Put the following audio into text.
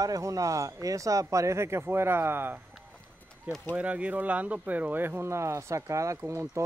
Es una, esa parece que fuera Girolando, pero es una sacada con un toro.